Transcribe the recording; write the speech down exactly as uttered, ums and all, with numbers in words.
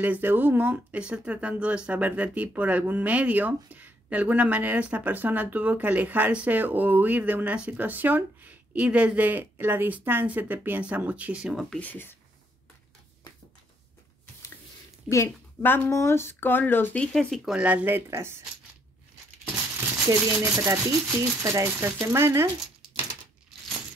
De humo, está tratando de saber de ti por algún medio. De alguna manera esta persona tuvo que alejarse o huir de una situación y desde la distancia te piensa muchísimo, Piscis. Bien, vamos con los dijes y con las letras. ¿Qué viene para Piscis para esta semana?